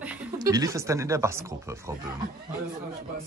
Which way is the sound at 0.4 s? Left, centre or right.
Centre.